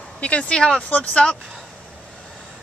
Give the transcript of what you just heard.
You can see how it flips up.